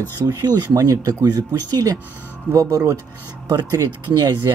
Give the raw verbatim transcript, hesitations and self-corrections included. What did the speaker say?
Это случилось, монету такую запустили в оборот. Портрет князя.